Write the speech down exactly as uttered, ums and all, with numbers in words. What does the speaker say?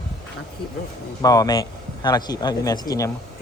มาคีบด้วย บ่แม่ห้าละขีบเอาอีแม่สิกินหยัง